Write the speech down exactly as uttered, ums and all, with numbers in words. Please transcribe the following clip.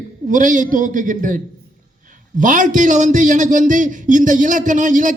உரையை துவக்குகின்றேன். வாழ்க்கையில் வந்து எனக்கு வந்து இந்த இலக்கணம் இலக்கியம்.